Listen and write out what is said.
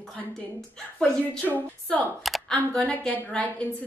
Content for YouTube. So I'm gonna get right into